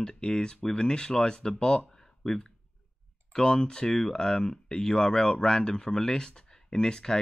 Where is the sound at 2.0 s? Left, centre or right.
Centre.